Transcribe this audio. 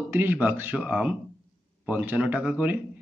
32 বাক্স আম 55 টাকা করে।